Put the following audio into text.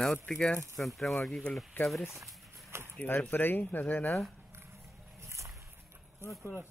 Náutica, encontramos aquí con los cabres. A ver por ahí, no se ve nada.